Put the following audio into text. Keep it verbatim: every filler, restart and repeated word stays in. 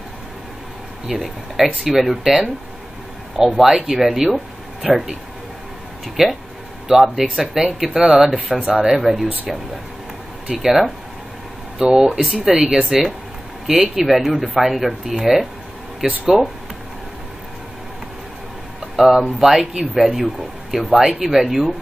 ये देखें, x की वैल्यू टेन और y की वैल्यू थर्टी, ठीक है। तो आप देख सकते हैं कितना ज़्यादा डिफरेंस आ रहा है वैल्यूज़ के अंदर, ठीक है ना। तो इसी तरीके से k की वैल्यू डिफाइन करती है किसको, y की वैल्यू को, कि y की वैल्यू।